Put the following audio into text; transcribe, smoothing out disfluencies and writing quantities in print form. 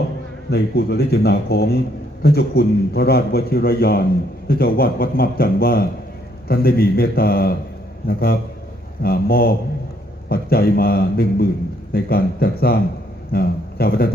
ในกุศลเจตนาของท่านเจ้าคุณพระราชวชิรญาณท่านเจ้าวาดวัดมาบจันทร์ว่าท่านได้มีเมตตานะครับ มอบ ปัจจัยมา10,000ในการจัดสร้าง ชาปน